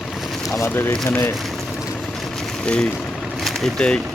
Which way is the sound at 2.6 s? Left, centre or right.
Centre.